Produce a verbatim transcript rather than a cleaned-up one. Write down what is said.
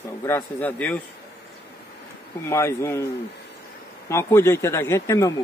Então, graças a Deus, por mais um, uma colheita da gente, né, meu amor?